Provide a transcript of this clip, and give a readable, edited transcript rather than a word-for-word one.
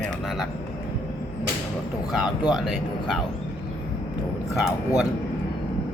มวน่ารัก เบิ่งเอาโลด โตขาวจั๊วะเลย โตขาว โตขาวอ้วน